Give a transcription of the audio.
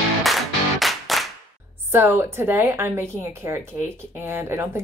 So today I'm making a carrot cake, and I don't think